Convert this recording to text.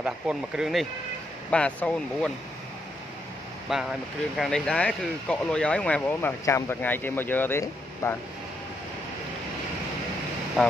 ដាក់ពុនមួយគ្រឿងនេះបាទ09បាទហើយមួយគ្រឿងខាងនេះដែរគឺកក់លុយហើយបងប្អូនបាទចាំតែថ្ងៃគេមកយកទេបាទ។